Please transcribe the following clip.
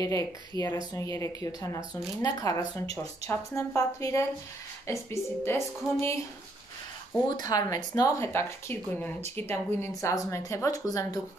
3 33 79 44 չափն եմ պատվիրել, այսպիսի տեսք ունի ու թարմեցնող հետաքրքիր գույն ունի, չգիտեմ գույնին սազում է թե ոչ, կուզեմ դուք։